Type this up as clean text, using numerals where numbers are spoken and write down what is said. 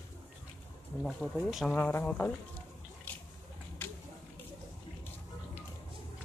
Minta foto yuk sama orang lokal yuk.